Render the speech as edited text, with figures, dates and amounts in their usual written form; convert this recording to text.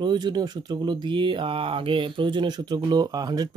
প্রয়োজনীয় সূত্রগুলো দিয়ে আগে প্রয়োজনীয় সূত্রগুলো 100।